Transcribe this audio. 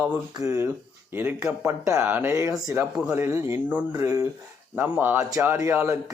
இருக்கப்பட்ட அநேக சிறப்புகளில் இன்னொன்று நம் ஆச்சாரியாளுக்கு.